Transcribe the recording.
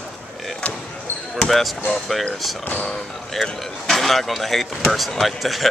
Yeah. We're basketball players. You're not going to hate the person like that.